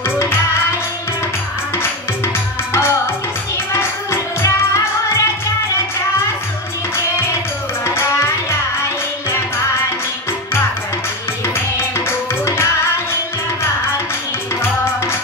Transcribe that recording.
भुलाइल बानी। ओ शिव गुरु राउर चर्चा सुन के दुआरा आइल बानी, भक्ति में भुलाइल बानी हो।